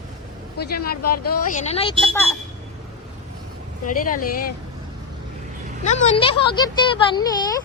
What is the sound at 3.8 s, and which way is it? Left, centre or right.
Speech, left.